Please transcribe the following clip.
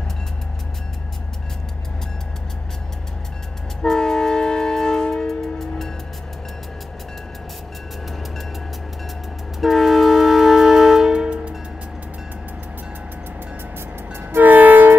(no speech)